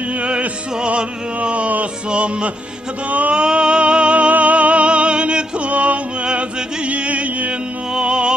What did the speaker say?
Sarasam.